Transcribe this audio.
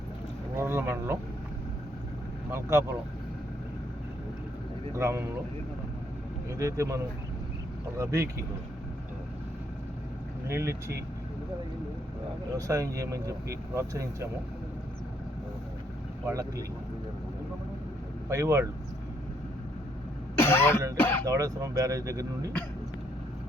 Rural మండలం మల్కాపురం గ్రామంలో ఏదైతే మనం రబీకి నీళ్ళిచ్చి వ్యవసాయం చేయమని చెప్పి ప్రోత్సహించామో వాళ్ళకి పైవాళ్ళు అంటే ధవళేశ్వరం బ్యారేజ్ దగ్గర నుండి.